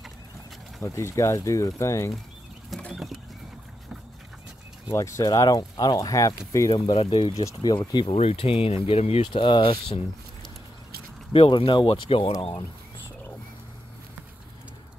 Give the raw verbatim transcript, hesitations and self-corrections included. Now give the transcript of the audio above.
Let these guys do their thing. Like I said, I don't I don't have to feed them, but I do just to be able to keep a routine and get them used to us and be able to know what's going on. So.